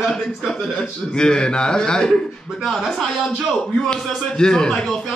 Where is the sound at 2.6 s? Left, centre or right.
Centre.